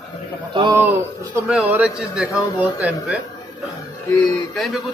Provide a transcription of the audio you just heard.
तो दोस्तों मैं और एक चीज़ देखा हूँ बहुत टाइम पे कि कहीं पे कुछ।